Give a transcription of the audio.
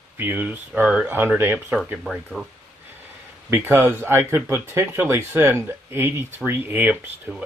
fuse or 100 amp circuit breaker, because I could potentially send 83 amps to